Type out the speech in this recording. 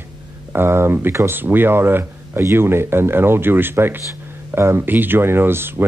Because we are a unit, and all due respect, he's joining us.